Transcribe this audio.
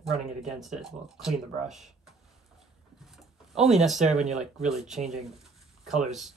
Running it against it will clean the brush. Only necessary when you're like really changing colors.